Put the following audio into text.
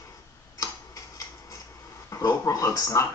But overall, it's not